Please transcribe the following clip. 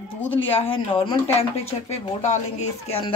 दूध लिया है नॉर्मल टेम्परेचर पे, वो डालेंगे इसके अंदर।